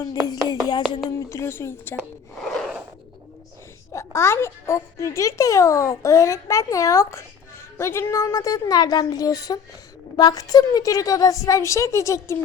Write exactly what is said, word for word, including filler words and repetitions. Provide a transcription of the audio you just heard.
Dediler ya, sana müdüre söyleyeceğim. Ya abi o müdür de yok. Öğretmen de yok. Müdürün olmadığını nereden biliyorsun? Baktım müdürün odasına, bir şey diyecektim.